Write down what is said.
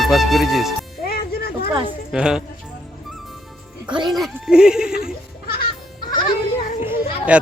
উপাস করেছিস? উপাস? হ্যাঁ। করি না।